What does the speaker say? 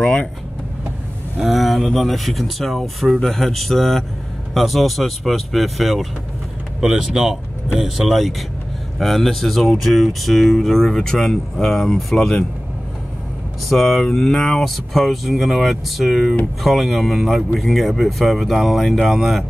Right, and I don't know if you can tell through the hedge there, that's also supposed to be a field, but it's not, it's a lake. And this is all due to the River Trent flooding. So now I suppose I'm going to head to Collingham and hope we can get a bit further down the lane down there.